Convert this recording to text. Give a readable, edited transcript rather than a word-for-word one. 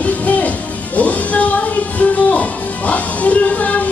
て女はいつも待ってる。